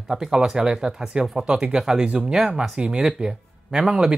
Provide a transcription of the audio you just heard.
Tapi kalau saya lihat hasil foto 3 kali zoomnya masih mirip ya. Memang lebih